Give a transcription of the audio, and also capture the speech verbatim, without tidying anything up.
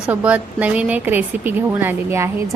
सोबत नवीन एक रेसिपी घेऊन आलेली आहे.